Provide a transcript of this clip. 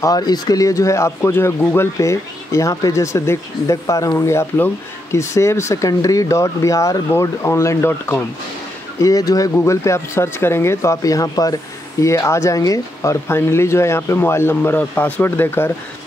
और इसके लिए जो है आपको जो है गूगल पे यहाँ पे जैसे देख पा रहे होंगे आप लोग कि savesecondary.biharboardonline.com, ये जो है गूगल पे आप सर्च करेंगे तो आप यहाँ पर ये आ जाएंगे। और फाइनली जो है यहाँ पे मोबाइल नंबर और पासवर्ड देकर।